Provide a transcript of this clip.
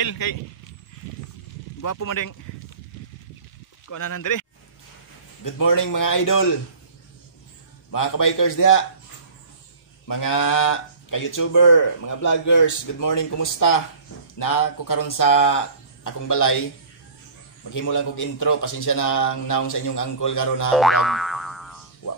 Kay gwapo man ding kuanan dire. Good morning, mga idol. Mga kabikers diha. Mga ka-YouTuber, mga vloggers, good morning, kumusta? Na ako karon sa akong balay. Maghimo lang kog intro, pasensya na ang naong sa inyong uncle karon na wa.